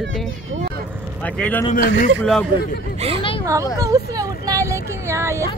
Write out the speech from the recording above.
हमको उसमें उठना है, लेकिन यहाँ ये।